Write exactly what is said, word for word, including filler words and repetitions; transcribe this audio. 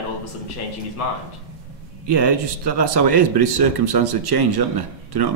All of a sudden changing his mind. Yeah, just that, that's how it is. But his circumstances have changed, haven't they? Do you know what I